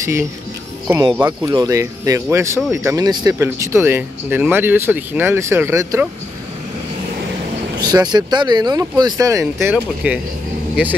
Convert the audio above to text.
Sí, como báculo de hueso. Y también este peluchito del Mario es original, es el retro. Pues aceptable, ¿no? No puede estar entero porque ya.